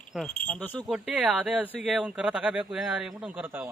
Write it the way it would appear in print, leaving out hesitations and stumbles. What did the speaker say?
ಒಂದು ಹಸು ಕೊಟ್ಟು ಅದೇ ಹಸುಗೆ ಒಂದು ಕರ ತಗೋಬೇಕು ಏನಾರು ಅಂದ್ಬಿಟ್ಟು ಒಂದು ಕರ ತಗೋ.